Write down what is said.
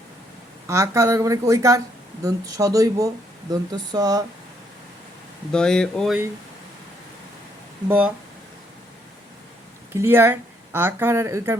আকার মানে কি ঐকার, সদৈব, দন্ত স দয়ে ওই ব। ক্লিয়ার? আকার আর ঐকার।